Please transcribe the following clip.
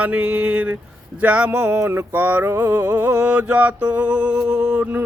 যেমন করো যতন।